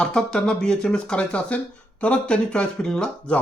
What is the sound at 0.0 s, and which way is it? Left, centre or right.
Speech, centre.